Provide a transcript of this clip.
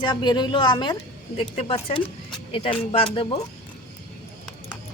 যা বেরোইলো আমের, দেখতে পাচ্ছেন, এটা আমি বাদ দেবো।